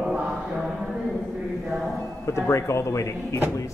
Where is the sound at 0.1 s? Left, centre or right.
Centre.